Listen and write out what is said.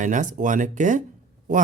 Minus 1 একে।